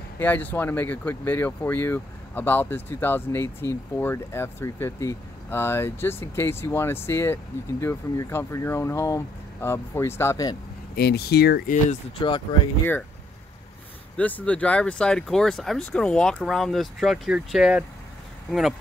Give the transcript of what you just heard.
Hey, I just want to make a quick video for you about this 2018 Ford F-350. Just in case you want to see it, you can do it from your comfort of your own home before you stop in. And here is the truck right here. This is the driver's side, of course. I'm just going to walk around this truck here, Chad. I'm going to